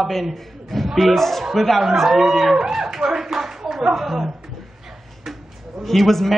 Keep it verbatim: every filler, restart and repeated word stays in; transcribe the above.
Beast without his beauty. He was